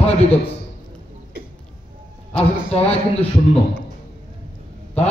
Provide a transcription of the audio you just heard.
বিগত আসলে তলায় কিন্তু শূন্য।